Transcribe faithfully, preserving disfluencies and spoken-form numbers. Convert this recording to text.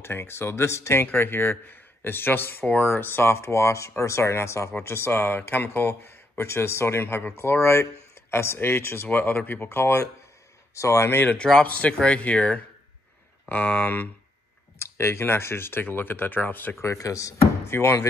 Tank. So this tank right here is just for soft wash, or sorry, not soft wash, just uh, chemical, which is sodium hypochlorite. S H is what other people call it. So I made a drop stick right here. Um, yeah, you can actually just take a look at that drop stick quick, because if you want